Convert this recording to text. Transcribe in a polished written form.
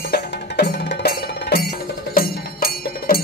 (no speech)